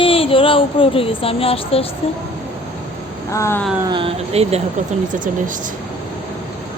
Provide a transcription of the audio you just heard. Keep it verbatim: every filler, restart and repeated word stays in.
এই যে ওরা উপরে উঠে গেছে, আমি আসতে আসতে আর এই দেখো কত নিচে চলে এসছে।